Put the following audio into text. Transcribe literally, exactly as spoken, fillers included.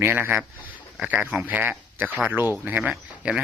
นี้แหละครับ อาการของแพะจะคลอดลูกนะเห็นไหมเห็นไหม